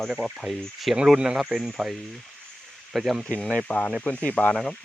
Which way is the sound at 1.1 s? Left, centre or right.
Centre.